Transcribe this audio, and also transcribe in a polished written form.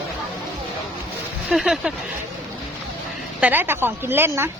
แต่ได้แต่ของกินเล่นนะ